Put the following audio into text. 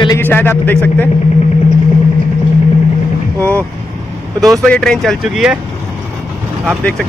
चलेगी शायद, आप देख सकते हैं। ओ तो दोस्तों ये ट्रेन चल चुकी है, आप देख सकते।